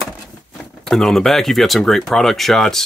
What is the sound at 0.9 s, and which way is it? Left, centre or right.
Speech, centre.